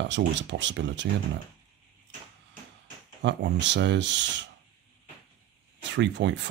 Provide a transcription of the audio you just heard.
That's always a possibility, isn't it? That one says 3.5.